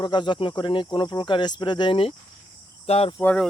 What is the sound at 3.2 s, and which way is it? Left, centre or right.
Speech, centre.